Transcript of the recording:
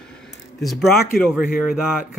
This bracket over here that